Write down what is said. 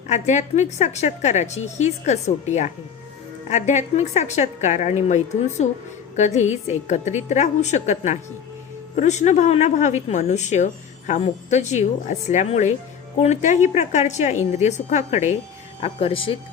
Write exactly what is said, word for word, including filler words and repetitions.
आध्यात्मिक साक्षात्काराची हीच कसोटी आहे. आध्यात्मिक साक्षात्कार आणि मैथुन सुख कधीच एकत्रित राहू शकत नाही. कृष्ण भावना भावित मनुष्य हा मुक्त जीव असल्यामुळे कोणत्याही प्रकारच्या इंद्रिय सुखाकडे आकर्षित.